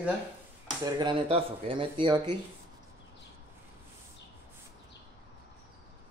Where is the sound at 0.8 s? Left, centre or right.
Centre.